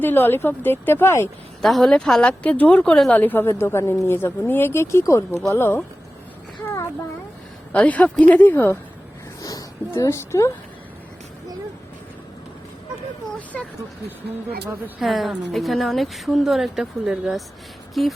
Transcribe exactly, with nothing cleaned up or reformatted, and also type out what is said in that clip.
যদি ললিপপ দেখতে পাই তাহলে ফালাককে জোর করে ললিপপের দোকানে নিয়ে যাব। নিয়ে গিয়ে কি করব বলো? খাবার। ললিপপ কিনে দিব? দুষ্টু। হ্যাঁ, এখানে অনেক সুন্দর একটা ফুলের গাছ। কি।